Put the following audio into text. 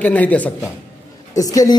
के नहीं दे सकता। इसके लिए।